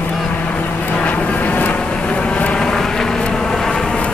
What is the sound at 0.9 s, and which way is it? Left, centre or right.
Vehicle, left.